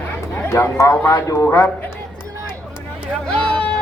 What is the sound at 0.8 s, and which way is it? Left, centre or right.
Speech, left.